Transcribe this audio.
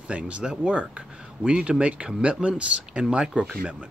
Things that work. We need to make commitments and micro commitments.